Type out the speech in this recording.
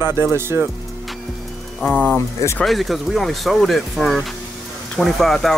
Our dealership. It's crazy because we only sold it for $25,000.